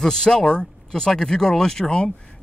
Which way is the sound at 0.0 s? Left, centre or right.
Centre.